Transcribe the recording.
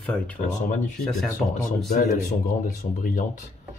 Feuilles, tu vois. Elles sont magnifiques, Ça, c'est important elles sont de belles, elles sont grandes, elles sont brillantes.